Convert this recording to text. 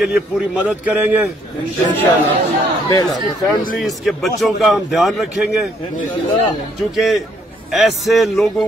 लिए पूरी मदद करेंगे। इसकी फैमिली, इसके बच्चों का हम ध्यान रखेंगे, क्योंकि ऐसे लोगों।